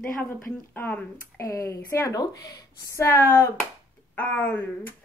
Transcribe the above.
They have a sandal. So,